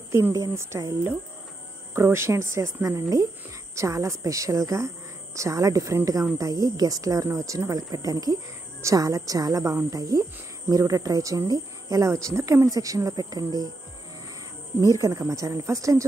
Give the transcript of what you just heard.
Indian స్టైల్లో క్రోషియన్స్ చేస్తున్నానండి. చాలా స్పెషల్గా చాలా డిఫరెంట్గా ఉంటాయి. గెస్ట్లు ఎవరైనా వచ్చినా వాళ్ళకి పెట్టడానికి చాలా చాలా బాగుంటాయి. మీరు కూడా ట్రై చేయండి. ఎలా వచ్చిందో కమెంట్ సెక్షన్లో పెట్టండి. మీరు కనుక మా channel first time